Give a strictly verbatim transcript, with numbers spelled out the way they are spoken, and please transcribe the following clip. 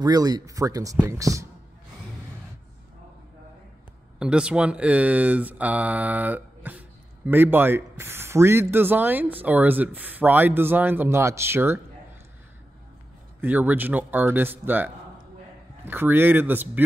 Really freaking stinks. And this one is uh, made by Freed Designs, or is it Fried Designs? I'm not sure. The original artist that created this beautiful.